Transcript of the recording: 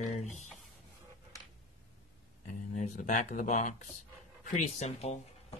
And there's the back of the box. Pretty simple.